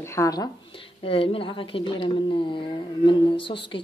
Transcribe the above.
الحارة، ملعقة كبيرة من صوص.